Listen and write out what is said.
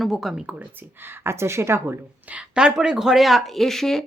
বোকামি করেছি। আচ্ছা, সেটা হলো। তারপরে ঘরে এসে।